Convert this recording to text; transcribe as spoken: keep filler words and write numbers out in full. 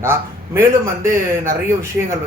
மேலும் வந்து நிறைய விஷயங்கள்.